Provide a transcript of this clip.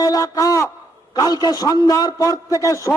এলাকা কালকে সন্ধ্যার পর থেকে।